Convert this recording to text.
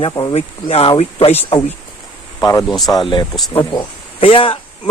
Ako, week, twice a week. Para doon sa lettuce ninyo. Opo. Kaya